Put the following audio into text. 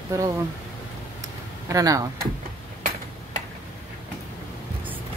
Little, I don't know.